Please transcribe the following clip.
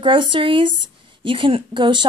Groceries, you can go shop.